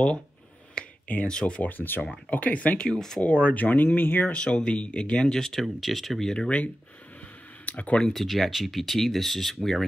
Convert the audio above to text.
And so forth and so on. Okay, thank you for joining me here. So again, just to reiterate, according to ChatGPT, we are